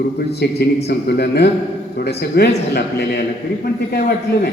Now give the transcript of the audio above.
गुरुकुल शैक्षणिक संकुलानं थोडासा वेळ झाला आपल्याला यायला, तरी पण ते काय वाटलं नाही.